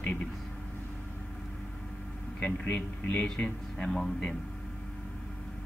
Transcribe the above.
Tables. You can create relations among them.